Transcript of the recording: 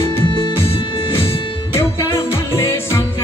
एउटा मनले।